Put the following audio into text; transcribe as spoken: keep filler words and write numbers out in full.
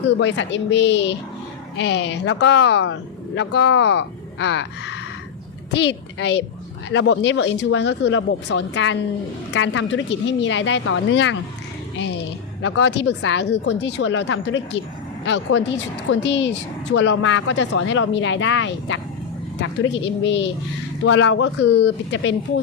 คือบริษัท เอ็ม เอ เออแล้วก็แล้วก็อ่า ที่ไอระบบ Network Insurance ก็คือระบบสอนการการทำธุรกิจให้มีรายได้ต่อเนื่องเออแล้วก็ที่ปรึกษาคือคนที่ชวนเราทำธุรกิจเอ่อคนที่คนที่ชวนเรามาก็จะสอนให้เรามีรายได้จากจากธุรกิจ เอ็ม เอ ตัวเราก็คือจะเป็นผู้